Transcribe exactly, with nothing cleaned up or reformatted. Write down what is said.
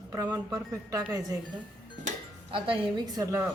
प्रमाण परफेक्ट टाकायचं एकदम. आता हे मिक्सरला.